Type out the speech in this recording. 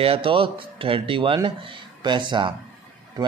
गया तो 31 पैसा।